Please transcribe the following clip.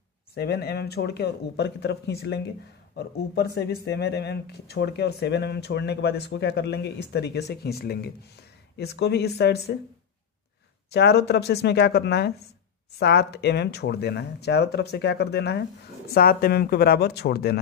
7 mm छोड़ के और ऊपर की तरफ खींच लेंगे और ऊपर से भी 7 mm छोड़ के और 7 mm छोड़ने के बाद इसको क्या कर लेंगे, इस तरीके से खींच लेंगे। इसको भी इस साइड से चारों तरफ से इसमें क्या करना है, 7 mm छोड़ देना है। चारों तरफ से क्या कर देना है, 7 mm के बराबर छोड़ देना है।